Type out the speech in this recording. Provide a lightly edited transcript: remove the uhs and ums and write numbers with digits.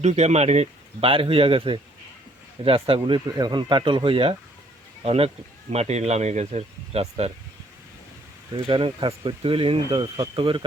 ঢুকে মাটি বাইর হইয়া গেছে। রাস্তাগুলি এখন পাটল হইয়া অনেক মাটি লামে গেছে রাস্তার। তো এখানে কাজ করতে গেলে সত্য করে।